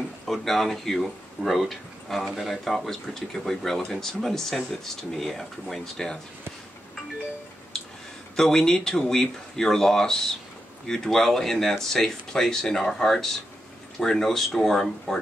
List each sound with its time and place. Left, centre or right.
0.3 s speech: centre
7.7 s a sound: centre
8.4 s speech: centre